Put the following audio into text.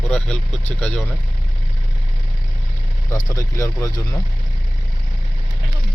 ওরা হেল্প করছে কাজে অনেক, রাস্তাটা ক্লিয়ার করার জন্য।